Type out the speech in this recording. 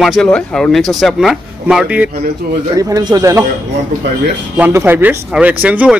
Commercial হয়। আৰু next আছে আপোনাৰ মাৰুতি। ফাইনেন্সো হৈ যায়। ৰিফাইনেন্স হৈ যায় ন? 1 to 5 years. 1 to 5 years আৰু এক্সচেঞ্জো হৈ।